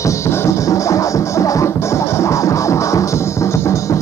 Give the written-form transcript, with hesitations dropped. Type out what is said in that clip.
(no speech)